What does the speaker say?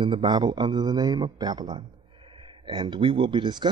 In the Bible under the name of Babylon. And we will be discussing.